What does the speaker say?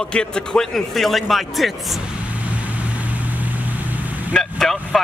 I'll get to quitting feeling my tits. No, don't fight.